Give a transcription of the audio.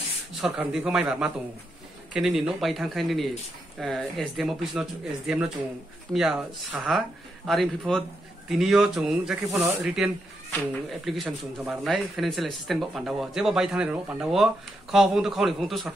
Sorkar ni deing pho maibar ma tong ou. Khe nini nouh bai thanng khe nini SDM office no, SDM no chung miya sa ha. Are phi pho tini yo chung je khe pho no written chung application chung joma ri nai financial assistance bo panda wo. Jebo bai thanngnai rao no panda wo, khau phung tu khau ni phung tu sorkar.